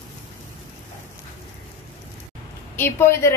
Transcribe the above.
இப்போ இது